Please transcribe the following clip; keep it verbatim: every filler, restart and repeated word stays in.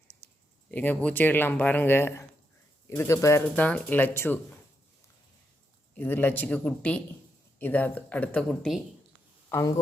எங்கள் பூச்செடியெல்லாம் பாருங்கள். இதுக்கு பேர் தான் லட்சு. இது லட்சுக்கு குட்டி, இது அது அடுத்த குட்டி. அங்கே.